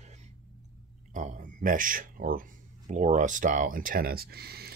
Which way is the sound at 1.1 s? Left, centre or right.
Right.